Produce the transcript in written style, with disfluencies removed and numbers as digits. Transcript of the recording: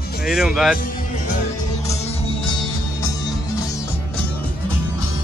How you doing, bud?